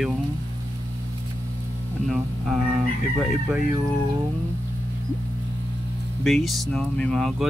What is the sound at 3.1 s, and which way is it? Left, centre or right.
Speech, centre.